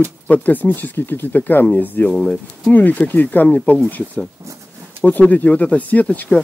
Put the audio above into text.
Под космические какие-то камни сделаны. Ну или какие камни получатся. Вот смотрите, вот эта сеточка.